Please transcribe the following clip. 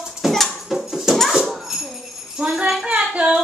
One black cat, go.